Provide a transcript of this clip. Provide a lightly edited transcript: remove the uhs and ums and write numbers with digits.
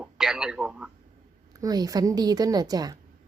แขนให้ผม โอ้ย ฝันดีต้นน่ะจ้ะ